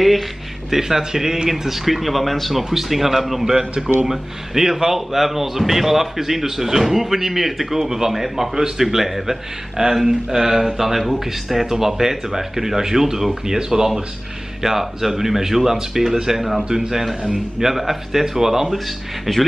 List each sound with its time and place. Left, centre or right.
0.7 s speech: centre
2.7 s speech: centre
3.5 s speech: right
4.1 s speech: centre
19.3 s speech: centre